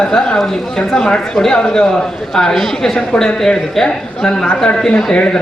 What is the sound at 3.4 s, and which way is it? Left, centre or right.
A man's voice, centre.